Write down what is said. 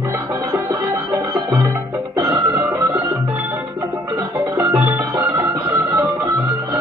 (no speech)